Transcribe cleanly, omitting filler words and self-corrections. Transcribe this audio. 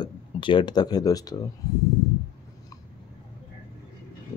Z तक है दोस्तों।